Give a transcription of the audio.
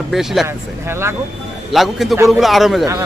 বেশি লাগতেছে। হ্যাঁ, লাগুক। লাগুক, কিন্তু গরুগুলো আরামে যাবে।